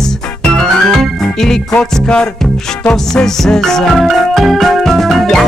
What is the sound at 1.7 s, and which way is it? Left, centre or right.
Music, left.